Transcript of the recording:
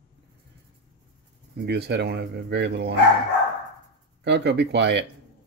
I'm gonna do this head, I want to have very little on here. Coco, be quiet.